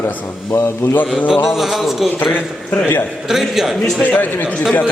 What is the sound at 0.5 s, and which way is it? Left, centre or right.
Speech, left.